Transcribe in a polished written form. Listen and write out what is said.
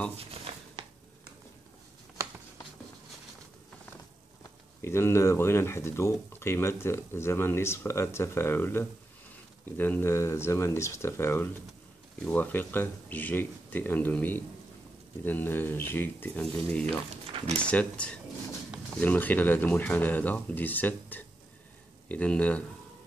إذا بغينا نحددو قيمة زمن نصف التفاعل. إذا زمن نصف التفاعل يوافق J t un demi. إذا J t un demi هي 17. إذا من خلال هذا المنحنى هذا 17. إذا.